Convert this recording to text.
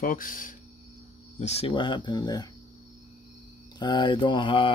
Folks, let's see what happened there. I don't have.